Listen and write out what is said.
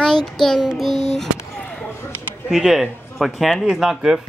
My candy. PJ, but candy is not good for